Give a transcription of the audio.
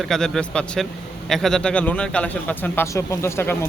কাজের ড্রেস পাচ্ছেন, 1000 টাকা লোনের কালেকশন পাচ্ছেন 550 টাকার মধ্যে।